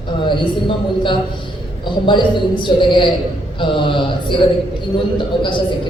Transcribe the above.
ಈ ಸಿನಿಮಾ ಮೂಲಕ ಹೊಂಬಾಳೆ ಫಿಲ್ಮ್ಸ್ ಜೊತೆಗೆ ಸೇರೋದಕ್ಕೆ ಇನ್ನೊಂದು ಅವಕಾಶ ಸಿಕ್ಕಿದೆ.